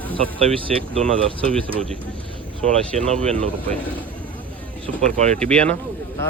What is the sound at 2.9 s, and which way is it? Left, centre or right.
Speech, right.